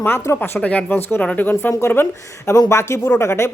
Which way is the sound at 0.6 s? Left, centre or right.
Centre.